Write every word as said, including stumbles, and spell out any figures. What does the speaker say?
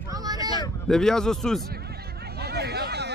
Deviază sus.